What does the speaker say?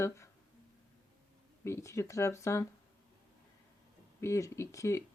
Bir ikili trabzan, 1 2.